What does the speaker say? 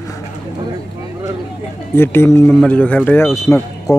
ये team member जो खेल रही है उसमें।